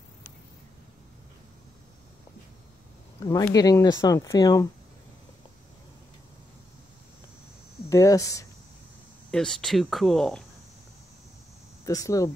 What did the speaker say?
Am I getting this on film? This is too cool. This little